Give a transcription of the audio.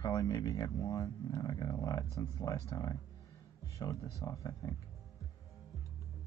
Probably maybe had one. No, I got a lot since the last time I showed this off, I think.